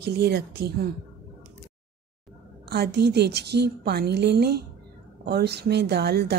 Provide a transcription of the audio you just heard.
के लिए रखती हूँ। आधी देचकी पानी ले लें और उसमें दाल।